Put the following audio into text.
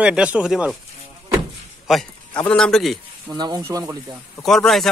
এড্ৰেছটো সুধিম আৰু। হয়, আপোনাৰ নামটো কি? মোৰ নাম অংশুমান কলিতা। ক'ৰ পৰা আহিছে?